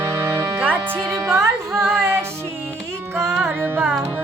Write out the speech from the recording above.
গাছের বল হয় শিকড়।